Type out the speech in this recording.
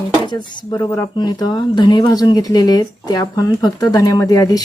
त्याच्याच बरोबर आपण इथं धने भाजून घेतलेले आहेत, ते आपण फक्त धन्यामध्ये आधी.